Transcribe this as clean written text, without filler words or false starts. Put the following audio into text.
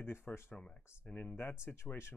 Differs from x. And in that situation,